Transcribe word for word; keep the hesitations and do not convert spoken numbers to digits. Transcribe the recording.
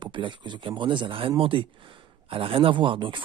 Population camerounaise, elle n'a rien demandé. Elle n'a rien à voir. Donc il faut